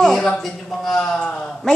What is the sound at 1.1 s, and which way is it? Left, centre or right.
Speech, left.